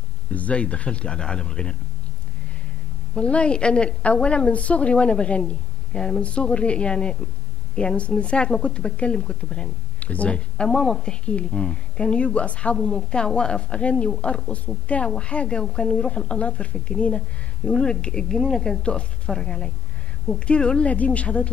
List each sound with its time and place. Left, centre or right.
0.3 s a woman's voice: left
3.2 s a woman's voice: left
9.9 s a woman's voice: left